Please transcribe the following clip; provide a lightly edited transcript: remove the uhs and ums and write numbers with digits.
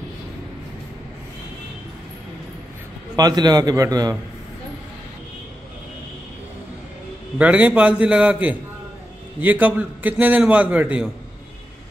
पालथी लगा के बैठो यहाँ। बैठ गई पालथी लगा के? ये कब, कितने दिन बाद बैठी हो?